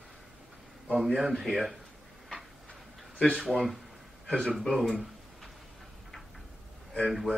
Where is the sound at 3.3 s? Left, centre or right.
Centre.